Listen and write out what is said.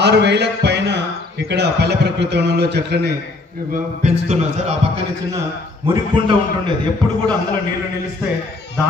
6,000కు పైన ఇక్కడ పల్లె ప్రకృతి వనంలో చెట్లని పెంచుతున్నాం సార్. ఆ పక్కన చిన్న మురికుంట ఉంటుండేది, ఎప్పుడు కూడా అందులో నీళ్లు నిలిస్తే.